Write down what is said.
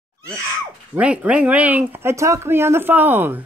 Ring, ring, ring. I talk to me on the phone.